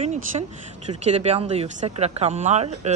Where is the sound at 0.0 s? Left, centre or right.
Right.